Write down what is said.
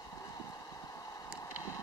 (no speech)